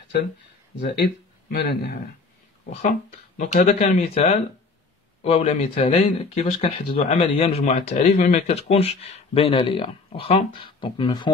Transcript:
حتى زائد ما لا نهاية. واخا، donc هذا كان مثال ولا مثالين كيفاش كنحددوا عمليا مجموعة التعريف ملي ما كتكونش باينة ليا. واخا، donc مفهوم.